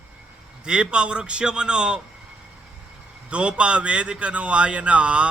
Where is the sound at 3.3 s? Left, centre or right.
Centre.